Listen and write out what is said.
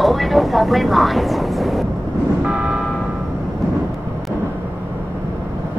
Oedo subway lines.